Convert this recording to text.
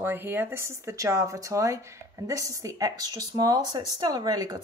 Here, this is the Java toy, and this is the extra small, so it's still a really good